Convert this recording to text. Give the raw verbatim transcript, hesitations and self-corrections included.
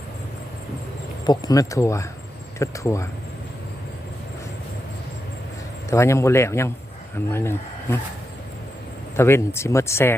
ปกเนื้อถั่ว ชุดถั่ว แต่ว่ายังบ่แล้วยังอันน้อยหนึ่ง ตะเว้นสิหมดแสง